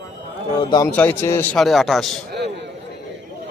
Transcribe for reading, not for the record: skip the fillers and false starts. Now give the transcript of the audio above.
তো দাম চাইছে 28.5।